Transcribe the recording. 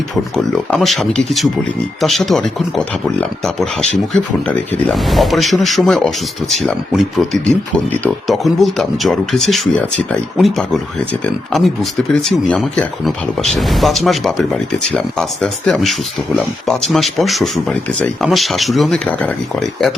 Phone করলো। আমার স্বামীকে কিছু বলিনি, তার সাথে অনেকক্ষণ কথা বললাম, তারপর হাসি মুখে ফোনটা রেখে দিলাম। অপারেশনের সময় অসুস্থ ছিলাম, উনি প্রতিদিন ফোন দিত। তখন বলতাম জ্বর উঠেছে, শুয়ে আছি, তাই উনি পাগল হয়ে যেতেন। আমি বুঝতে পেরেছি উনি আমাকে এখনো ভালোবাসেন। 5 মাস বাপের বাড়িতে ছিলাম। আস্তে আস্তে আমি সুস্থ হলাম। 5 মাস পর শ্বশুর বাড়িতে যাই। আমার শাশুড়ি অনেক রাগারাগি করে, এত।